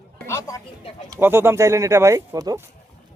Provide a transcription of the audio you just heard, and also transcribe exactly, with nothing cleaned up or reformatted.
কত দাম চাইলেন এটা ভাই? কত?